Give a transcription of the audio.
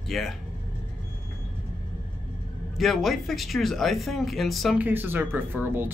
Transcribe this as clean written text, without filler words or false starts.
Yeah. Yeah, white fixtures, I think, in some cases are preferable